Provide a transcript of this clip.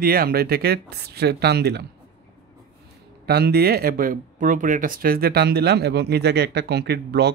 দিয়ে আমরা এটাকে টান দিলাম, টান দিয়ে পুরোপুরি একটা স্ট্রেচ দিয়ে টান দিলাম এবং এই জায়গায় একটা কংক্রিট ব্লক।